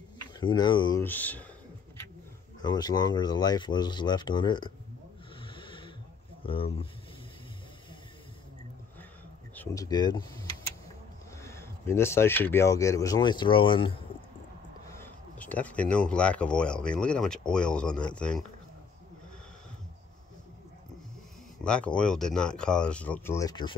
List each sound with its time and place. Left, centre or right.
0.2 s speech: centre
2.6 s speech: centre
5.4 s a sound: centre
6.4 s speech: centre
9.6 s speech: centre
11.4 s a sound: centre
11.9 s speech: centre
15.0 s speech: centre
21.6 s speech: centre